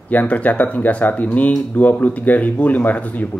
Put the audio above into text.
Yang tercatat hingga saat ini 23.570.